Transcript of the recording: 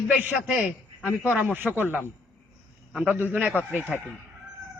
ভাইয়ের সাথে আমি পরামর্শ করলাম, আমরা দুজন একত্রেই থাকি।